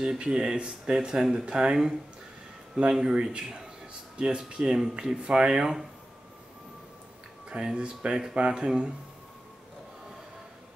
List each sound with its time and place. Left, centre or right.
0.0 s speech: centre
7.4 s speech: centre